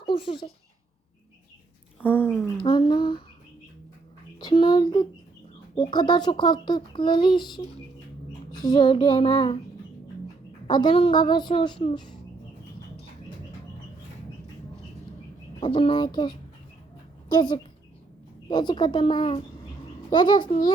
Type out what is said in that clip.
Uçacağız. Aa. Ana. Tüm öldü. O kadar çok attıkları için. Sizi öldüreyim ha. Adamın kafası uçmuş. Adam herkes. Yazık. Yazık adama. Yazık niye?